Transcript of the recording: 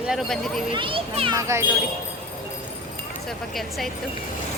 ಎಲ್ಲರೂ ಬಂದಿದ್ದೀವಿ. ನನ್ನ ಮಗ ಇಲ್ಲಿ ನೋಡಿ, ಸ್ವಲ್ಪ ಕೆಲಸ ಇತ್ತು.